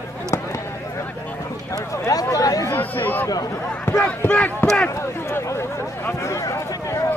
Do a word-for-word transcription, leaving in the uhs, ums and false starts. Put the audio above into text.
That guy isn't safe though. Back, back, back!